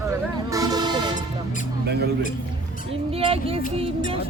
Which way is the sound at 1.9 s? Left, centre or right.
Right.